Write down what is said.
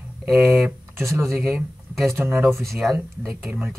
Yo se los dije que esto no era oficial, de que el